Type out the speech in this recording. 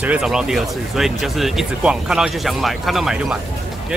绝对找不到第二次，所以你就是一直逛，看到就想买，看到买就买。因为。